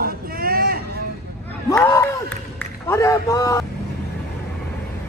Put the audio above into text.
मार! अरे मार!